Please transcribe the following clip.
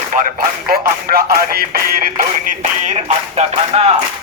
এবার ভাঙবো আমরা আরইবির দুর্নীতির আড্ডাখানা।